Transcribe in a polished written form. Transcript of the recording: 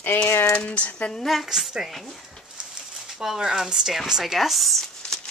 And the next thing, while we're on stamps, I guess,